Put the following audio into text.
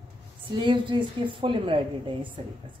Sleeves भी इसकी full embroidered है इस तरीके से।